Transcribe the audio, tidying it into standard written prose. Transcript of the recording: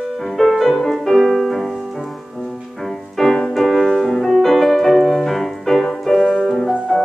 (no speech)